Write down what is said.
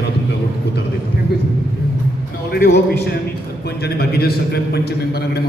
तुमकां उतर दिता. Thank you sir. Already हो विशय आमी सरपंच आनी बाकीचे सगळे पंच मेंबरां कडेन.